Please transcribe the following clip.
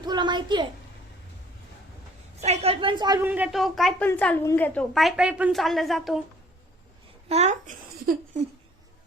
तुला माहिती आहे, सायकल पण चालवून घेतो, काय पण चालवून घेतो, पाय पाय पण चालला जातो. हा.